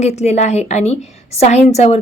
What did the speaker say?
घेतलेला आहे आणि 6 इंचावर.